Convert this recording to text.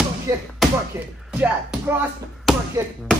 Front kick, front kick, jab, cross, front kick.